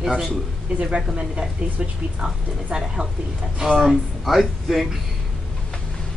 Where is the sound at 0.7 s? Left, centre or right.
Right; by 4.8 s centre.